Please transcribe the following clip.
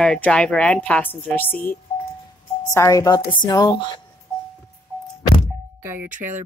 Our driver and passenger seat. Sorry about the snow. Got your trailer.